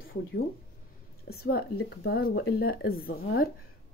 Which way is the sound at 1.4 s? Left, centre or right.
Left.